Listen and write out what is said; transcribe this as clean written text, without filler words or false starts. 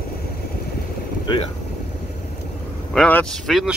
See ya. Well, that's feeding the